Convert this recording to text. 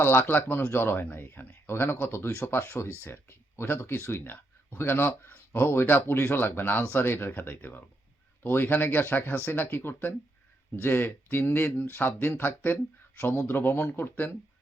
লাখ লাখ মানুষ জড়ো হয় না এখানে। ওখানে কত 200-500 হয়েছে আর কি, ওইটা তো কিছুই না। ওইখানে ওইটা পুলিশও লাগবে না, আনসারে এটা খেদাইতে পারবো। তো ওইখানে গিয়া শেখ হাসিনা কি করতেন, যে 3 দিন 7 দিন থাকতেন, সমুদ্র ভ্রমণ করতেন।